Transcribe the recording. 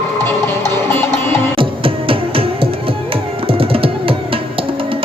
(no speech)